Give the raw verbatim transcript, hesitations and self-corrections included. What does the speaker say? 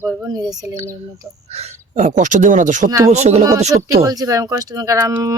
করবো নিজের ছেলে মেয়ের মতো। আহ, কষ্ট দেবে না তো? সত্য না, বলছো এগুলো কথা? সত্য সত্যি বলছি ভাই, আমি কষ্ট দেবো না, কারণ।